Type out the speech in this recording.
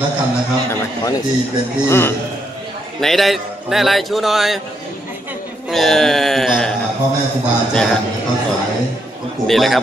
แล้วกันนะครับ ที่เป็นที่ ไหนได้อะไรชูหน่อย พ่อแม่ครูบาอาจารย์นะครับสาย นี่แหละครับ